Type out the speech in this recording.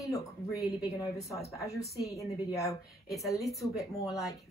They look really big and oversized, but as you'll see in the video, it's a little bit more like